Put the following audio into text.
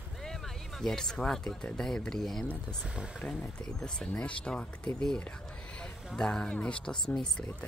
Jer shvatite da je vrijeme da se pokrenete i da se nešto aktivira, da nešto smislite.